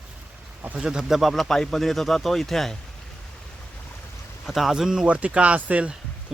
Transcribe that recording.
आपला जो धबधबा आपला पाईपमधून येत होता तो इथे आहे. आता अजून वरती का असेल?